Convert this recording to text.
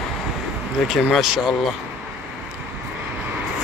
देखिए माशाअल्लाह।